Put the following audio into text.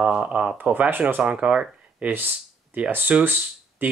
professional sound card. Is the ASUS.